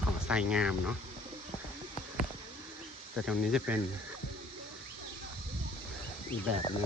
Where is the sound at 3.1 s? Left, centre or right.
Centre.